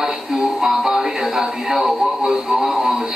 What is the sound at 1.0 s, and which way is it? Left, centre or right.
Speech, right.